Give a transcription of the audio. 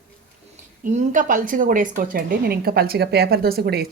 ఇంకా పల్చగా కూడా వేసుకోవచ్చండి. నేను ఇంకా పల్చగా పేపర్ దోశ కూడా.